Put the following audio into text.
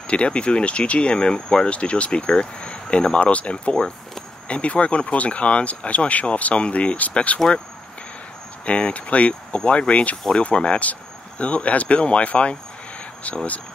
Today I'll be viewing this GGMM wireless digital speaker and the model's M4. And before I go into pros and cons, I just want to show off some of the specs for it. And it can play a wide range of audio formats. It has built-in Wi-Fi, so it's